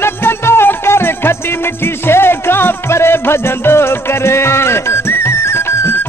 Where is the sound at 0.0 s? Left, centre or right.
Left.